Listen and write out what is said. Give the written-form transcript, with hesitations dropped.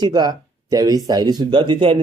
का? त्यावेळी सायली सुद्धा तिथे आली.